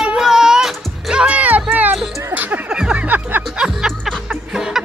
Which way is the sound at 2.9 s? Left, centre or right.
Right.